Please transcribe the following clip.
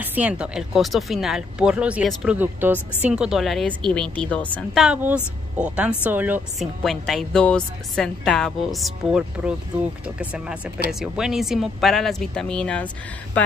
Haciendo el costo final por los 10 productos $5.22 o tan solo 52 centavos por producto, que se me hace precio buenísimo para las vitaminas,